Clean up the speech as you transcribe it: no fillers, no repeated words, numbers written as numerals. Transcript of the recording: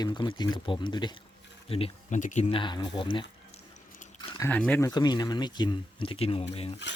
มันก็มากินกับผมดูดิ ดูดิ มันจะกินอาหารของผมเนี่ย อาหารเม็ดมันก็มีนะ มันไม่กิน มันจะกินของผมเอง